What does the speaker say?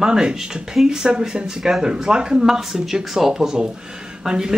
Managed to piece everything together. It was like a massive jigsaw puzzle, and you